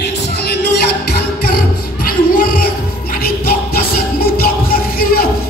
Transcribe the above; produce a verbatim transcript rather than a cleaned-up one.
Halleluja, kanker, dan hoor ek, maar die dokters het moed opgegee.